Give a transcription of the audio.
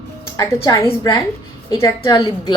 একটা Chinese brand. এটা একটা লিপ।